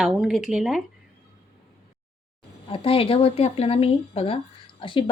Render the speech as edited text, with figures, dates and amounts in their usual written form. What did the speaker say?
लावून घेतलेला आहे. आता ह्याच्यावरती आपल्याला मी बघा अशी.